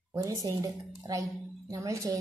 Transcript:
ഒരു side right നമ്മൾ ചെയ്ത.